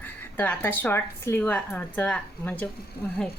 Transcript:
तर आता शॉर्ट स्लीवचं म्हणजे.